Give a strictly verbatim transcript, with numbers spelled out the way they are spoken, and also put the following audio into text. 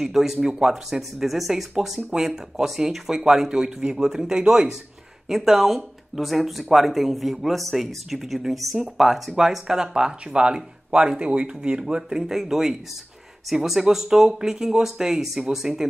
dois mil quatrocentos e dezesseis por cinquenta. O quociente foi quarenta e oito vírgula trinta e dois. Então, duzentos e quarenta e um vírgula seis dividido em cinco partes iguais, cada parte vale quarenta e oito vírgula trinta e dois. Se você gostou, clique em gostei. Se você entendeu